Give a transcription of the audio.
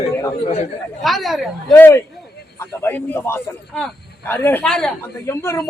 யார் யாரு? ஏய், அந்த வைகுந்த வாசன் யாரு? யாரு? அந்த எம்பெருமான்.